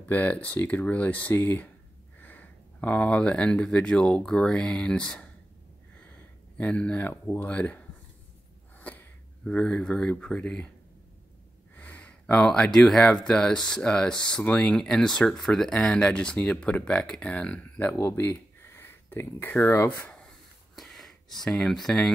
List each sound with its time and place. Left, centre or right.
0.0 s speech: centre
8.7 s a sound: left
9.4 s speech: centre
11.7 s speech: left
17.9 s speech: left
20.7 s a sound: centre
21.5 s speech: centre